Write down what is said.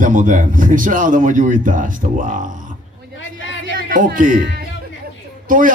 De modern. És ráadom a gyújtást. Wow. Oké.